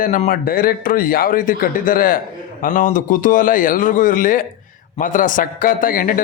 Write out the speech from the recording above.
ನಮ್ಮ ಡೈರೆಕ್ಟ್ರು ಯಾವ ರೀತಿ ಕಟ್ಟಿದ್ದಾರೆ ಅನ್ನೋ ಒಂದು ಕುತೂಹಲ ಎಲ್ರಿಗೂ ಇರಲಿ. ಮಾತ್ರ ಸಖತ್ತಾಗಿ.